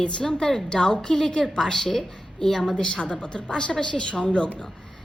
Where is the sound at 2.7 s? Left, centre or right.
Left.